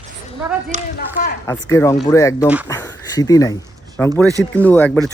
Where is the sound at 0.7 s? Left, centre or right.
Right.